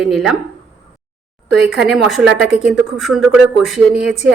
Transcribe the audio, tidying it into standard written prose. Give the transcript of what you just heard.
নিলাম। তো এখানে মশলাটাকে কিন্তু খুব সুন্দর করে কষিয়ে নিয়েছি।